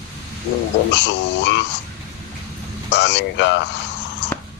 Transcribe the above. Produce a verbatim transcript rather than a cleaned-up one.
วิ่งบนศูนย์ อันนี้ก็